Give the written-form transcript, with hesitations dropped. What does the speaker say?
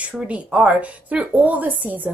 Truly are through all the seasons.